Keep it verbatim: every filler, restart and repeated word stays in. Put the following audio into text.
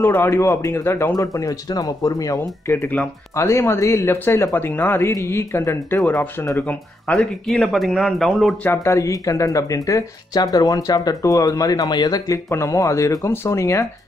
Audio அப்படிங்கிறத download பண்ணி வச்சுட்டு நம்ம பொறுமையாகவும் கேட்டுக்கலாம். அதே மாதிரி லெஃப்ட் சைடில் பார்த்தீங்கன்னா ரீட் இ கண்டென்ட் ஒரு ஆப்ஷன் இருக்கும். அதுக்கு கீழே பார்த்தீங்கன்னா டவுன்லோட் சாப்டர் இ கண்டென்ட் அப்படின்ட்டு chapter one, chapter two அது மாதிரி நம்ம எதை கிளிக் பண்ணமோ அது இருக்கும். ஸோ நீங்கள்